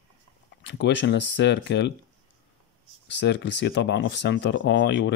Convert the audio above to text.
Equation لل circle، circle C طبعا of center I.